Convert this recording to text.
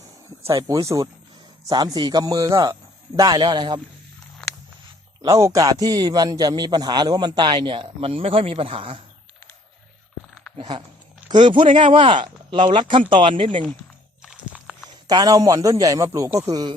ใส่ปุ๋ยสูตร3-4กำมือก็ได้แล้วนะครับ แล้วโอกาสที่มันจะมีปัญหาหรือว่ามันตายเนี่ย มันไม่ค่อยมีปัญหา นะฮะคือพูดง่ายๆว่าเราลัดขั้นตอนนิดนึง การเอาหม่อนต้นใหญ่มาปลูกก็คือ